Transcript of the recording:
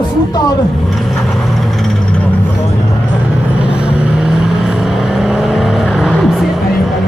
Futam. Szépen.